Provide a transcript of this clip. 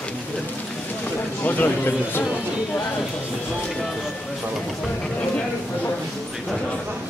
Pozdravite.